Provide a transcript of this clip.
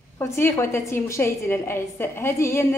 خوتي خواتاتي مشاهدينا الأعزاء، هذه هي.